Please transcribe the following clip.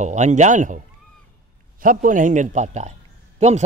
हो, अनजान हो, सबको नहीं मिल पाता है। तुम।